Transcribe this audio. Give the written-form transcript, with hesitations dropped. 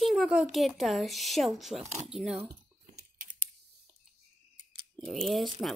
Think we're gonna get the shell trophy, you know. Here he is. Now.